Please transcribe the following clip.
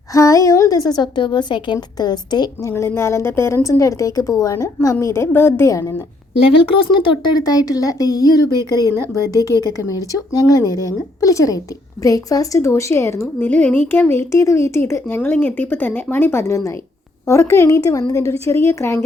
Hi all, this is October 2nd, Thursday. ഞങ്ങൾ ഇന്ന് ആലന്റെ പേരൻസിന്റെ അടുത്തേക്ക് പോവാണ്. മമ്മിയുടെ ബർത്ത്ഡേ ആണെന്ന്. ലെവൽ ക്രോസിന് തൊട്ടടുത്തായിട്ടുള്ള ഈ ഒരു ബേക്കറിയിൽ നിന്ന് ബർത്ത്ഡേ കേക്കൊക്കെ മേടിച്ചു. ഞങ്ങൾ നേരെ അങ്ങ് പുലിച്ചിറ എത്തി. ബ്രേക്ക്ഫാസ്റ്റ് ദോശയായിരുന്നു. നിലു എണീക്കാൻ വെയിറ്റ് ചെയ്ത് വെയിറ്റ് ചെയ്ത് ഞങ്ങളിങ്ങ് എത്തിയപ്പോൾ തന്നെ മണി 11ആയി. ഉറക്കം എണീറ്റ് വന്നതിന്റെ ഒരു ചെറിയ ക്രാങ്ക്.